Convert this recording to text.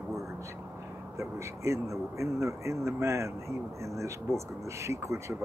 Words that was in the man, he in this book, in the sequence of